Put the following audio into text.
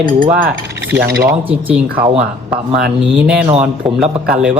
รู้ว่าเสียงร้องจริง ๆ เขาอ่ะ ประมาณนี้แน่นอนผมรับประกันเลยว่า